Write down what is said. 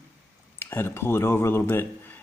I had to pull it over a little bit.